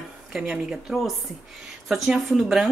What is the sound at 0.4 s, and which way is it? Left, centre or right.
Speech, centre.